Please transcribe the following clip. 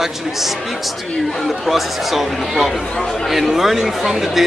Actually speaks to you in the process of solving the problem and learning from the data.